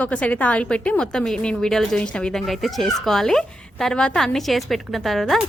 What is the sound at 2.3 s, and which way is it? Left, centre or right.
A woman's voice, centre.